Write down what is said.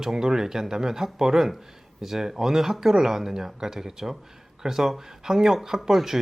정도를 얘기한다면 학벌은 이제 어느 학교를 나왔느냐가 되겠죠. 그래서 학력, 학벌주의.